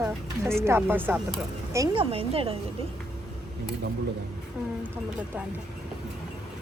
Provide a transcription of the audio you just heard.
First அப்பம் சாப்பிட்றோம். எங்கம்மா, எந்த இடம் இது? இது தம்புள்ள தான். ம், கம்பளத்தாண்டி.